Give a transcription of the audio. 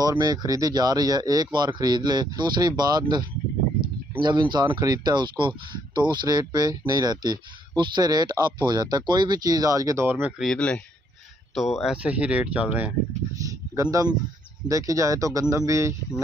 दौर में ख़रीदी जा रही है, एक बार ख़रीद ले, दूसरी बात जब इंसान ख़रीदता है उसको तो उस रेट पे नहीं रहती, उससे रेट अप हो जाता है। कोई भी चीज़ आज के दौर में ख़रीद लें तो ऐसे ही रेट चल रहे हैं। गंदम देखी जाए तो गंदम भी।